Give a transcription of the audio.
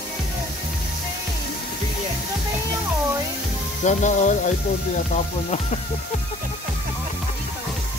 Yung oil. Sana all iPhone tinatapon na.